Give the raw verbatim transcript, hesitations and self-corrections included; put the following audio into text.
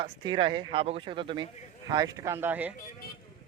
स्थिर आहे. हा बघू शकता तुम्ही, हायस्ट कांदा आहे.